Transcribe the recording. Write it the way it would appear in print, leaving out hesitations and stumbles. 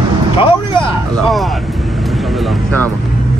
Ciao les gars. Allah. Siamo.